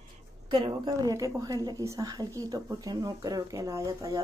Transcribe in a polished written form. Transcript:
Creo que habría que cogerle quizás alguito porque no creo que la haya tallado.